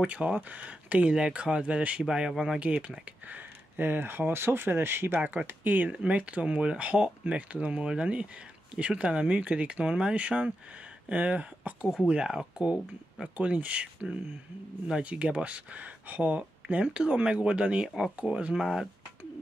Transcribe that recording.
Hogyha tényleg hardveres hibája van a gépnek. Ha a szoftveres hibákat én meg tudom oldani, ha meg tudom oldani, és utána működik normálisan, akkor hurrá, akkor nincs nagy gebasz. Ha nem tudom megoldani, akkor az már